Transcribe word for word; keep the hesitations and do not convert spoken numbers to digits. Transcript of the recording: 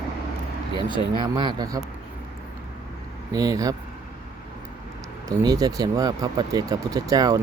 เหรียญสวยงามมากนะครับ นี่ครับ ตรงนี้จะเขียนว่าพระปัจเจกพุทธเจ้า